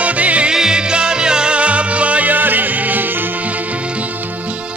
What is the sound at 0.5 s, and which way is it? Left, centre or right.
Music, centre.